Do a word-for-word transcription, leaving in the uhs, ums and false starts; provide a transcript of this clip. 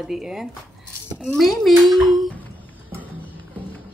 And Mimi!